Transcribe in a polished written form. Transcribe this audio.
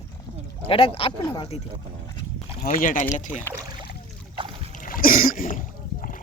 এটা আটবে না বালতিতে। হয়ে যায় ডাইলা থুয়া।